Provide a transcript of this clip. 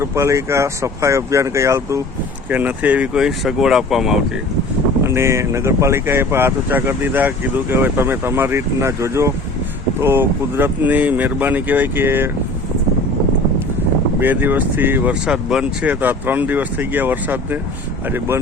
નગરપાલિકા સફાઈ અભિયાન કંઈ હાલતું કે નથી એવી કોઈ સગવડ આપવામાં આવતી. અને નગરપાલિકાએ પણ હાથ ઊંચા કરી દીધા, કીધું કે હવે તમે તમારી રીતના જોજો. તો કુદરતની મહેરબાની કહેવાય કે 2 દિવસથી વરસાદ બંધ છે, તો આ 3 દિવસ થઈ ગયા વરસાદને આજે બંધ.